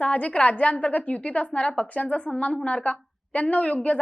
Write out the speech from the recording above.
साहजिक राज्याअंतर्गत युतीत असणाऱ्या पक्षांचा सन्मान होणार का? त्यांना योग्य